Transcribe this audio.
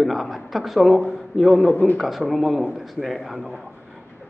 いうのは全くその日本の文化そのものをですね。